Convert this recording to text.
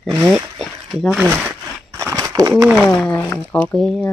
Đấy, cái góc này cũng có cái.